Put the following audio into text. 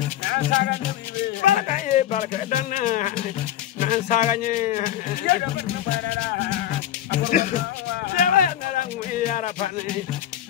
Na saga ne bibe. Barka ye barka dana. Na saga nye. Ye da ban barara. Aborwa. Dewa ngara ngwe yara pane.